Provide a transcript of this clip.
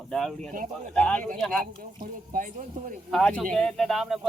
દારૂડિયા તો દારૂડિયા. સાચું કે એટલે તો આમને.